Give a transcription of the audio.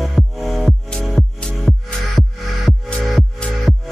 (no speech)